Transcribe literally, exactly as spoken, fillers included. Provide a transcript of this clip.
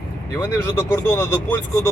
І вони вже до кордону до польського.